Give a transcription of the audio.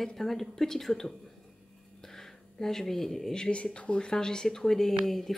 Pas mal de petites photos. Là, je vais essayer de trouver, enfin, j'ai essayé de trouver des